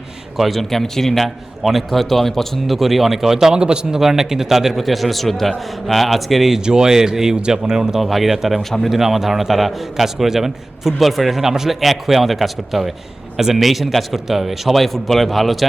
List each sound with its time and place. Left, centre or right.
0.3 s a man's voice: centre
0.7 s a man's voice: centre
3.3 s a man's voice: right
4.0 s a man's voice: centre
6.7 s speech: centre
7.9 s a man's voice: centre